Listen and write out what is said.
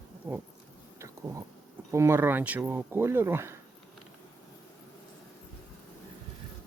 О, такого помаранчевого кольору.